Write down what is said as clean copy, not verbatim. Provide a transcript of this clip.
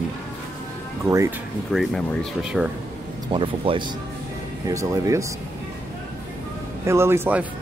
Great, great memories for sure. It's a wonderful place. Here's Olivia's. Hey, Lily's Life.